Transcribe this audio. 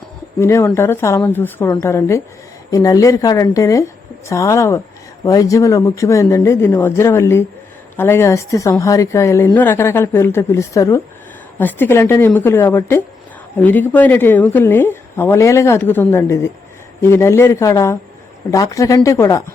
వినే ఉంటారు, చాలామంది చూసుకుని ఉంటారండి. ఈ నల్లేరు కాడ అంటేనే చాలా వైద్యంలో ముఖ్యమైనదండి. దీన్ని వజ్రవల్లి, అలాగే అస్థి సంహారిక, ఇలా ఎన్నో రకరకాల పేర్లతో పిలుస్తారు. అస్థికలు అంటేనే ఎముకలు కాబట్టి విరిగిపోయిన ఎముకల్ని అవలేలగా అతుకుతుందండి ఇది. ఇది నల్లేరు కాడ డాక్టర్ కంటే కూడా.